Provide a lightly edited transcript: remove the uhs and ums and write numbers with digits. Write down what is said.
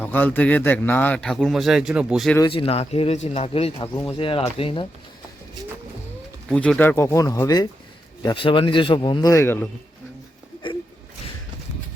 সকাল থেকে দেখ না ঠাকুরমশাইয়ের জন্য বসে রয়েছি, না খেয়ে রয়েছি, না খেয়ে রয়েছি, ঠাকুরমশাই আর আসেই না। পুজোটার কখন হবে? ব্যবসা বাণিজ্য সব বন্ধ হয়ে গেল।